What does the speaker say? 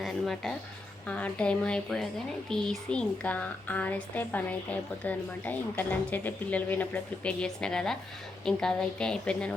అనమాట. ఆ టైం అయిపోయాకనే తీసి ఇంకా ఆరేస్తే పని అయితే అయిపోతుంది అనమాట. ఇంకా లంచ్ అయితే పిల్లలు పోయినప్పుడు ప్రిపేర్ చేసిన కదా, ఇంకా అదైతే అయిపోయింది అనమాట.